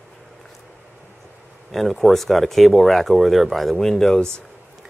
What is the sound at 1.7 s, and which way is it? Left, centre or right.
Speech, centre.